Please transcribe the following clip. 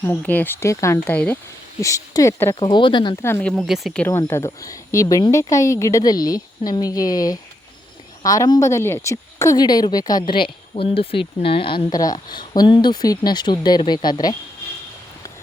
ಮೊಗ್ಗೆ ಅಷ್ಟೇ ಕಾಣ್ತಾ ಇದೆ. ಇಷ್ಟು ಎತ್ತರಕ್ಕೆ ಹೋದ ನಂತರ ನಮಗೆ ಮೊಗ್ಗೆ ಸಿಕ್ಕಿರುವಂಥದ್ದು. ಈ ಬೆಂಡೆಕಾಯಿ ಗಿಡದಲ್ಲಿ ನಮಗೆ ಆರಂಭದಲ್ಲಿ ಚಿಕ್ಕ ಗಿಡ ಇರಬೇಕಾದ್ರೆ 1 ಫೀಟ್ನ ಅಂತರ, 1 ಫೀಟ್ನಷ್ಟು ಉದ್ದ ಇರಬೇಕಾದ್ರೆ.